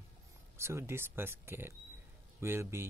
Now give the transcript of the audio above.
So this basket will be